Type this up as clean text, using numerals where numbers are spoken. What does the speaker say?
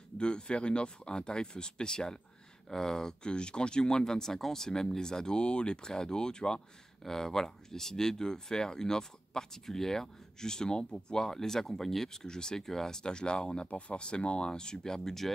de faire une offre à un tarif spécial. Quand je dis moins de 25 ans, c'est même les ados, les pré-ados, tu vois. Voilà, j'ai décidé de faire une offre particulière justement pour pouvoir les accompagner, parce que je sais qu'à cet âge-là, on n'a pas forcément un super budget.